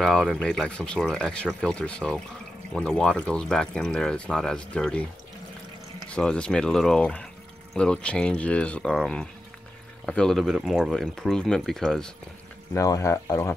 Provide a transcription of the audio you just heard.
Out and made like some sort of extra filter so when the water goes back in there it's not as dirty. So I just made a little changes. I feel a little bit more of an improvement because now I don't have